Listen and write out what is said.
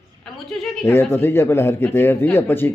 આમ ઊંચું જો. તૈયાર તો થઈ જાય પેલા, હરખી તૈયાર થઈ જાય પછી.